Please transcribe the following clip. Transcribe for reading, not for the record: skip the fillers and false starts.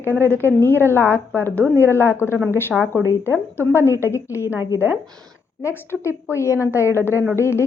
ಯಾಕೆಂದರೆ ಇದಕ್ಕೆ ನೀರೆಲ್ಲ ಹಾಕ್ಬಾರ್ದು. ನೀರೆಲ್ಲ ಹಾಕಿದ್ರೆ ನಮಗೆ ಶಾಕ್ ಹೊಡೆಯುತ್ತೆ. ತುಂಬ ನೀಟಾಗಿ ಕ್ಲೀನಾಗಿದೆ. ನೆಕ್ಸ್ಟ್ ಟಿಪ್ಪು ಏನಂತ ಹೇಳಿದ್ರೆ ನೋಡಿ, ಇಲ್ಲಿ.